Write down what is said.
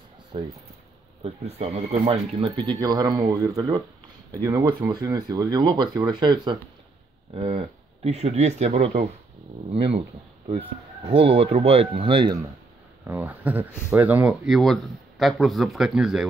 Стоит. То есть представь, на такой маленький, на 5-килограммовый вертолет 1,8 лошадиных сил. Вот эти лопасти вращаются 1200 оборотов в минуту. То есть голову отрубает мгновенно. Поэтому его так просто запускать нельзя.